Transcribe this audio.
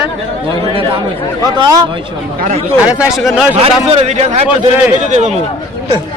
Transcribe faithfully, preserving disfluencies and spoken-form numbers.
কত? সাড়ে চারশো, নয়শো দাম। ধরে।